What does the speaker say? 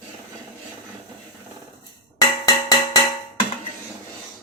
(no speech)